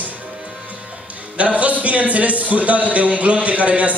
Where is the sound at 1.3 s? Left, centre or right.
Right.